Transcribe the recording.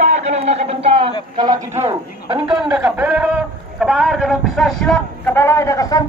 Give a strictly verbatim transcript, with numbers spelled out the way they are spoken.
Kalau nak benta kalau gitu. Bengkong da ka Bolero, kabar kalau bisa silap, kabalai da ka.